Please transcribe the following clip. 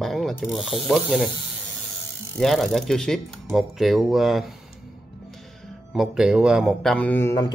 Bán là chung là không bớt nha nè. Giá là giá chưa ship, 1 triệu 1 triệu 150.